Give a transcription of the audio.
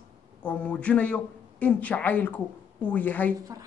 Oo muujinayo in jacaylku uu yahay.